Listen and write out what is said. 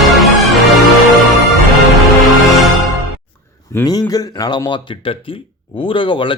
நீங்கள் நலமா திட்டத்தில் ஊரக வளர்ச்சி.